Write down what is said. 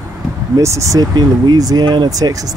Mississippi, Louisiana, Texas.